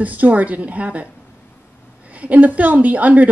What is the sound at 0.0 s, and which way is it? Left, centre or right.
A woman's voice, right.